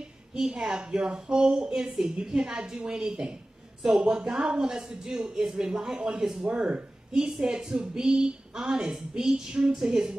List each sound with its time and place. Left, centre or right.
0.3 s a woman's voice: centre
5.9 s speech: right
7.5 s a woman's voice: centre
9.3 s speech: right
9.8 s a woman's voice: centre